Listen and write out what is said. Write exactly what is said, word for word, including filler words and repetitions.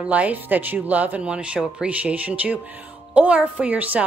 Life that you love and want to show appreciation to, or for yourself.